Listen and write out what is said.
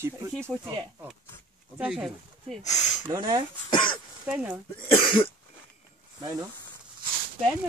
He put, yeah. За, тий. Нөнэ? Байна уу? Байна уу? Байна.